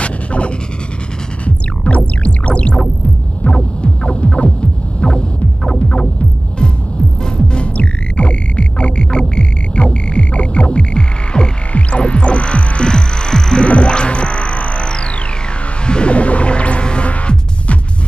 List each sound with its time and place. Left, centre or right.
0.0 s pant: left
1.4 s music: left
3.5 s throbbing: left
7.2 s music: left
7.6 s music: left
11.7 s music: left
13.7 s music: left
15.9 s music: left